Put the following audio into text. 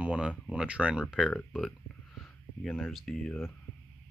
Want to try and repair it. But again, there's the